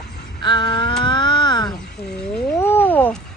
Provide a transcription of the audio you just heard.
โห